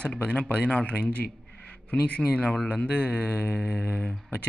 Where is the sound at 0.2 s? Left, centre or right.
Left.